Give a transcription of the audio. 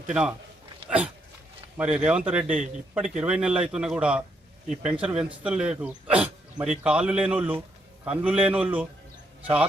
చెప్పిన మరి రేవంత్ రెడ్డి ఇప్పటికి 20 నెలలు అవుతున్నా కూడా ఈ పెన్షన్ పెంచుతలేడు. మరి కాళ్ళు లేనోళ్ళు, కండ్లు లేనోళ్ళు,